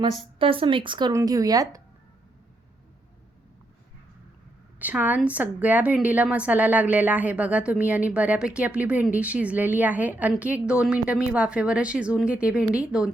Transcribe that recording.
मस्त असं मिक्स करून घेऊयात. छान सगळ्या भेंडीला मसाला लागलेला आहे बघा तुम्ही, आणि बऱ्यापैकी आपली भेंडी शिजलेली आहे. आणखी एक 2 मिनटं मी वाफेवरच शिजवून घेते भेंडी. 2.